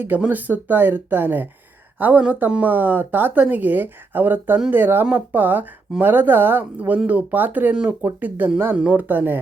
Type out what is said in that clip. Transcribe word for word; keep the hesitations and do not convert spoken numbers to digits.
ಗಮನಿಸುತ್ತಾ ಇರ್ತಾನೆ. ಅವನು ತಮ್ಮ ತಾತನಿಗೆ ಅವರ ತಂದೆ ರಾಮಪ್ಪ ಮರದ ಒಂದು ಪಾತ್ರೆಯನ್ನು ಕೊಟ್ಟಿದ್ದನ್ನು ನೋಡ್ತಾನೆ.